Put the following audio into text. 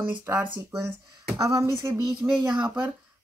Star sequence. अब हम इसके बीच में यहाँ पर